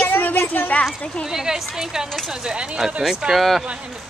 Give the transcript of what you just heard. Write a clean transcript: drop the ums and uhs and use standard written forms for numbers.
He's moving too fast. I can't What do you guys think on this one? Is there any other spot you want him to